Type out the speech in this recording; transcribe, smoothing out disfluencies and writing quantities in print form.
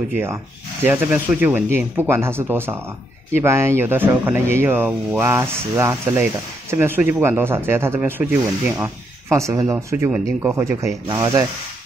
据啊，只要这边数据稳定，不管它是多少啊，一般有的时候可能也有5啊、10啊之类的。这边数据不管多少，只要它这边数据稳定啊，放10分钟，数据稳定过后就可以，然后再。